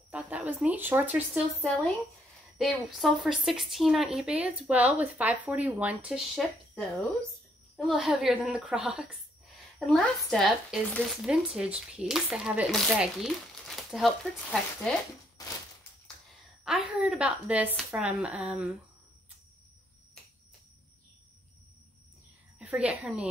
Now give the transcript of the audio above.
Thought that was neat. Shorts are still selling. They sold for $16 on eBay as well, with $5.41 to ship those. A little heavier than the Crocs. And last up is this vintage piece. I have it in a baggie to help protect it. I heard about this from, I forget her name.